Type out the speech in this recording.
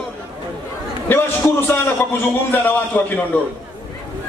Niwashukuru sana kwa kuzungumza na watu wa Kinondoni.